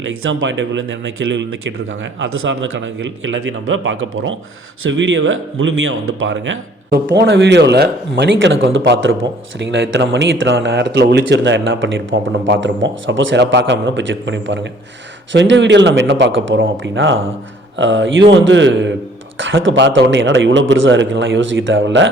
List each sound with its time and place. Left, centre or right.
0.3 s a man's voice: right